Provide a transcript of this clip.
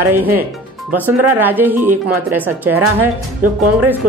रहे हैं। वसुंधरा राजे ही एकमात्र ऐसा चेहरा है जो कांग्रेस को।